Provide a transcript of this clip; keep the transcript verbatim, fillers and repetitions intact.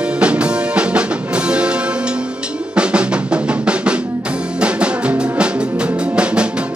(no speech)